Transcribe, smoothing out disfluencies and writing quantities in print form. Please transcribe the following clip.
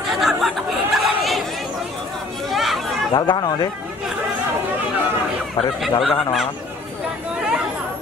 ගල් ගහනවද? පරිස්සම් ගල් ගහනවා.